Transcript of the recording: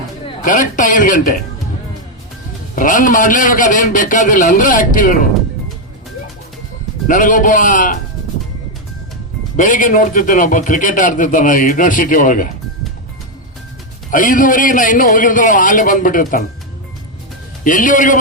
Correct 5 ಗಂಟೆ run ಮಾಡ್ಲೇಬೇಕಾದ, ಏನ್ ಬೇಕಾದಿಲ್ಲ ಅಂದ್ರೆ ಆಕ್ಟಿವ್ ಇರೋರು. ನನಗೊಬ್ಬ ಬೆಳಿಗ್ಗೆ ನೋಡ್ತಿರ್ತಾನೆ, ಒಬ್ಬ ಕ್ರಿಕೆಟ್ ಆಡ್ತಿರ್ತಾನೆ ಯೂನಿವರ್ಸಿಟಿ ಒಳಗೆ. 5:30ಗೆ ನಾ ಇನ್ನೂ ಹೋಗಿರ್ತಾನೆ, ಅಲ್ಲೇ ಬಂದ್ಬಿಟ್ಟಿರ್ತಾನೆ. ಎಲ್ಲಿವರೆಗೂ.